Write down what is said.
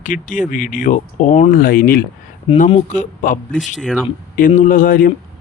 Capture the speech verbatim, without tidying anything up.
കിട്ടിയ വീഡിയോ ഓൺലൈനിൽ നമുക്ക് പബ്ലിഷ് ചെയ്യണം എന്നുള്ള കാര്യം.